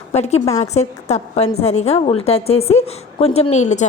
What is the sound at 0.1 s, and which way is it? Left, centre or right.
A woman's voice, left.